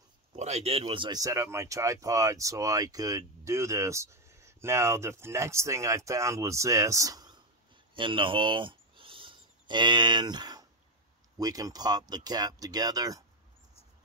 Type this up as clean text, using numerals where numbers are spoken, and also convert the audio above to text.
What I did was I set up my tripod so I could do this. Now, the next thing I found was this in the hole, and we can pop the cap together.